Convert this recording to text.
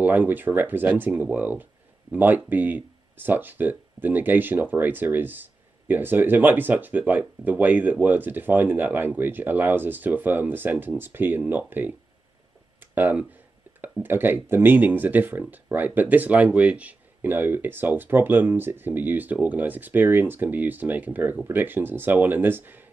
Language for representing the world might be such that the negation operator is, so it might be such that like the way that words are defined in that language allows us to affirm the sentence P and not P. Okay, the meanings are different, right? But this language, it solves problems, it can be used to organize experience, can be used to make empirical predictions and so on. And there's,